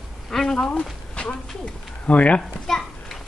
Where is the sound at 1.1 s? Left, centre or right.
Left.